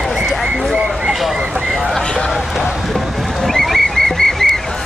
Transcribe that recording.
Dad.